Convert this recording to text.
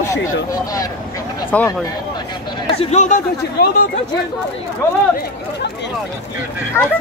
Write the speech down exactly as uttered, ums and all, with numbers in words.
Şeydi. Salam xanım. Çəkil, yoldan çəkil, yoldan çəkil. Yola.